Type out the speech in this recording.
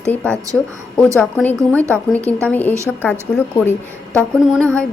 বুঝতেই পারছো, ও যখনই ঘুমোয় তখনই কিন্তু আমি এইসব কাজগুলো করি। তখন মনে হয়।